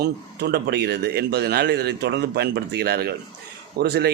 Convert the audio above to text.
தூண்டப்படுகிறது என்பதனால் இதனை தொடர்ந்து பயன்படுத்துகிறார்கள். ஒரு சில.